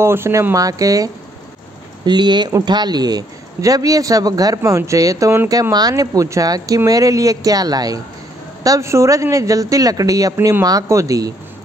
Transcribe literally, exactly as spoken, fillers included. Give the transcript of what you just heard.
उसने माँ के लिए उठा लिए। जब ये सब घर पहुँचे तो उनके माँ ने पूछा कि मेरे लिए क्या लाए। तब सूरज ने जलती लकड़ी अपनी माँ को दी।